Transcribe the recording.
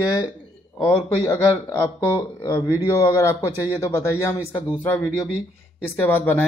और कोई अगर आपको वीडियो अगर आपको चाहिए तो बताइए, हम इसका दूसरा वीडियो भी इसके बाद बनाएंगे।